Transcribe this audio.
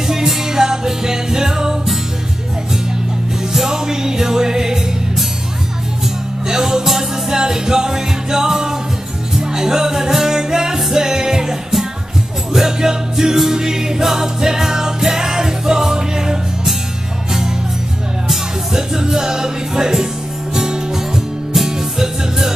She lit up the candle and showed me the way. There were voices down the corridor. I heard them say, "Welcome to the Hotel California. It's such a lovely place. It's such a